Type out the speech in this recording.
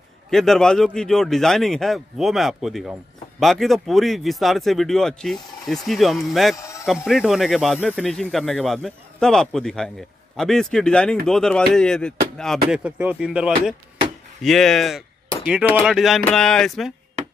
के दरवाज़ों की जो डिज़ाइनिंग है वो मैं आपको दिखाऊं। बाकी तो पूरी विस्तार से वीडियो अच्छी इसकी जो मैं कंप्लीट होने के बाद में, फिनिशिंग करने के बाद में तब आपको दिखाएंगे। अभी इसकी डिज़ाइनिंग दो दरवाजे ये आप देख सकते हो, तीन दरवाजे, ये ईंटों वाला डिज़ाइन बनाया है इसमें।